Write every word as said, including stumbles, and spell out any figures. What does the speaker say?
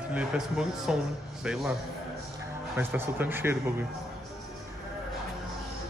Ele parece um bagulho de som, né? Sei lá. Mas tá soltando cheiro o bagulho.